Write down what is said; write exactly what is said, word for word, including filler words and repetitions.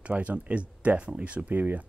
Triton is definitely superior.